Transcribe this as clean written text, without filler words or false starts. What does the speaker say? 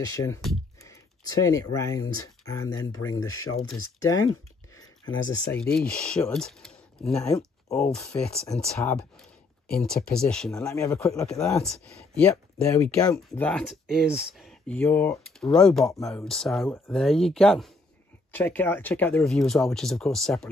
Turn it round and then bring the shoulders down. And as I say, these should now all fit and tab into position. And let me have a quick look at that. Yep, there we go. That is your robot mode. So there you go. Check out the review as well, which is of course separate.